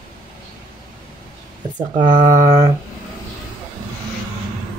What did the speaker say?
At saka